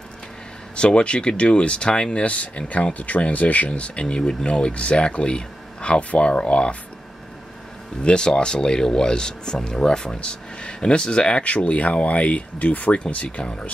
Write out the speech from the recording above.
So what you could do is time this and count the transitions, and you would know exactly how far off this oscillator was from the reference. And this is actually how I do frequency counters.